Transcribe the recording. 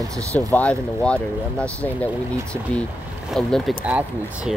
To survive in the water. I'm not saying that we need to be Olympic athletes here.